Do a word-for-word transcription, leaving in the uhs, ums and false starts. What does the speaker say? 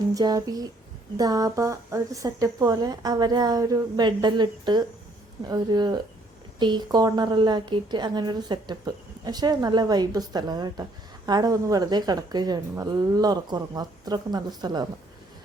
പഞ്ചാബി ധാബ ഒരു സെറ്റപ്പ് പോലെ അവരെ ആ ഒരു ബെഡിലിട്ട് ഒരു ടീ കോർണറെല്ലാം ആക്കിയിട്ട് അങ്ങനെ ഒരു സെറ്റപ്പ്. പക്ഷേ നല്ല വൈബ് സ്ഥലമാണ് കേട്ടോ. അവിടെ വന്ന് വെറുതെ കിടക്കുകയാണ്, നല്ല ഉറക്കം ഉറങ്ങും, അത്രയ്ക്ക് നല്ല സ്ഥലമാണ്.